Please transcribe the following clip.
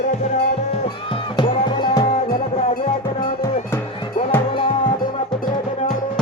नावाने. बोला बोला झलक राजाच्या नावाने. बोला बोला भीमा कुत्र्याच्या नावाने.